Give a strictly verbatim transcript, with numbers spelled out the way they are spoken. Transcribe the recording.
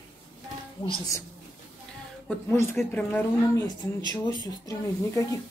Ужас. Вот, можно сказать, прям на ровном месте началось все стремительно. Никаких.